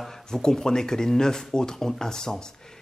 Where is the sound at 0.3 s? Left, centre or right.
Centre.